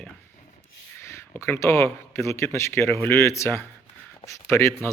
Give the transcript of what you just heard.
Окрім того, підлокітнички регулюються вперед-назад.